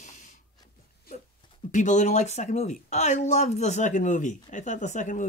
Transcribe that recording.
People didn't like the second movie. I loved the second movie. I thought the second movie